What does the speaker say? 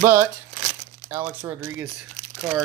But Alex Rodriguez card.